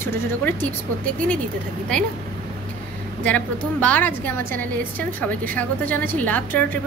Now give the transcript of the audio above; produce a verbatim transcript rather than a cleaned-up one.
ছোটো ছোটো করে টিপস প্রত্যেক দিনই দিতে থাকি, তাই না? যারা প্রথমবার আজকে আমার চ্যানেলে এসেছেন সবাইকে স্বাগত জানাচ্ছি লাভ ট্যারো।